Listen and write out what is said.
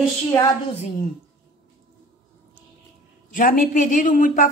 Recheadozinho. Já me pediram muito para